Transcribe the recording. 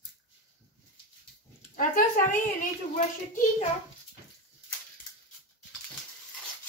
I told Sammy you need to brush your teeth, huh?